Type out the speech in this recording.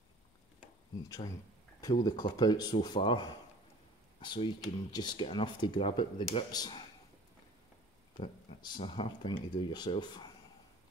You try and pull the clip out so far so you can just get enough to grab it with the grips, but that's a hard thing to do yourself.